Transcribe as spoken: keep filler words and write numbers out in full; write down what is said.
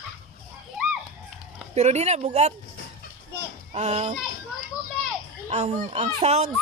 Pero di na bugat. Ah, ang ang sound.